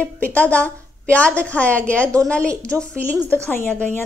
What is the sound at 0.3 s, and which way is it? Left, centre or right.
A woman's voice, left.